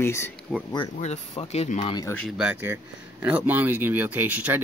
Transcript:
Where the fuck is mommy? Oh, she's back here. And I hope mommy's gonna be okay. She tried to